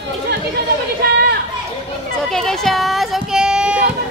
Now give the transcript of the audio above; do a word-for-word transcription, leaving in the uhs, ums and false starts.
It's okay, Keisha. It's okay.